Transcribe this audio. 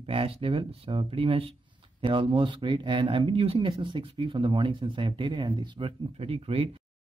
Patch level. So pretty much they're almost great, and I've been using Nexus 6P from the morning since I updated, and it's working pretty great.